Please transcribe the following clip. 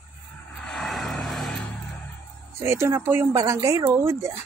So ito na po yung Barangay Road.